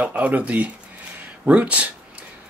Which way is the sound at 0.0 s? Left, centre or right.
Centre.